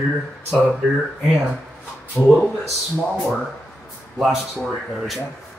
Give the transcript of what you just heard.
Here, tub here, and a little bit smaller lavatory area.